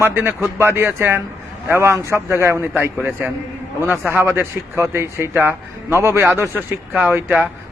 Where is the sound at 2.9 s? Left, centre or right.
Right.